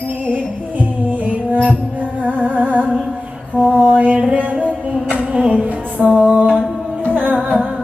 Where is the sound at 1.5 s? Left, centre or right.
Right.